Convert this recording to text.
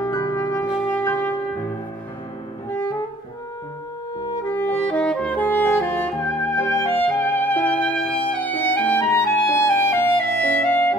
(no speech)